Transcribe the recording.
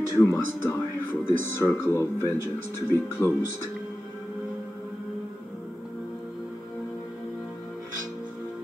Two must die for this circle of vengeance to be closed.